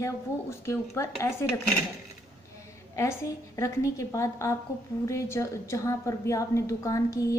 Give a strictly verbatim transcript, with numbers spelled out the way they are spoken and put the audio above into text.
है वो उसके ऊपर ऐसे रखनी है। ऐसे रखने के बाद आपको पूरे जहाँ पर भी आपने दुकान की।